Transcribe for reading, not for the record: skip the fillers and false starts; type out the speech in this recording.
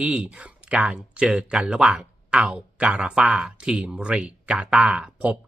ที่การเจอกันระหว่างอัลการาฟาทีมลีกกาตาร์พบ